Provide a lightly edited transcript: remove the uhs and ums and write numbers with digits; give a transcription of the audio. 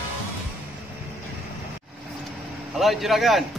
Halo Juragan.